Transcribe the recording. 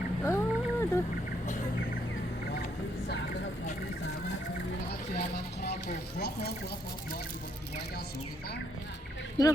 ดู